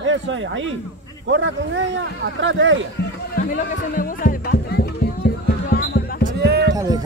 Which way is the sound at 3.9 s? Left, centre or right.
Left.